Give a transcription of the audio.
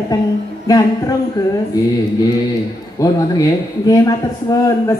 Teng Gantrung, Gus. Nggih, nggih. Pun ngoten nggih. Nggih, matur suwun.